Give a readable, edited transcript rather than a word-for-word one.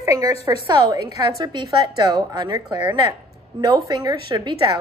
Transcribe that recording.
Fingers for so in concert B-flat do on your clarinet. No fingers should be down.